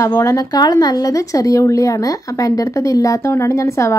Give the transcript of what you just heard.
സവോളനേക്കാൾ നല്ലത് ചെറിയ ഉള്ളിയാണ്. അപ്പോൾ എന്റെ അടുത്തത് ഇല്ലാത്തതുകൊണ്ടാണ് ഞാൻ സവാള.